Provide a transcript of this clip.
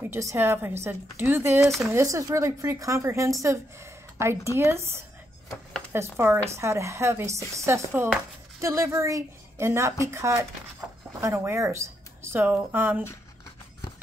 We just have, like I said, do this. I mean, this is really pretty comprehensive ideas as far as how to have a successful delivery and not be caught unawares. So,